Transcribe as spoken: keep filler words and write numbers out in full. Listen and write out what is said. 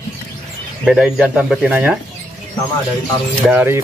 Bedain jantan betinanya? Sama dari paruhnya. Dari.